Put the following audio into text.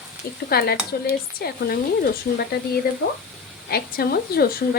একটু কালার চলে এসছে। এখন আমি রসুন বাটা দিয়ে দেব। 1 চামচ রসুন।